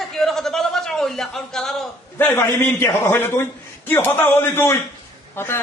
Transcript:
কি ওর হতা ভালোবাসা হইলা, অন কালার। এই ফাহিম, ইন কি হতা হইলে তুই? কি হতা হইলি তুই? হতা।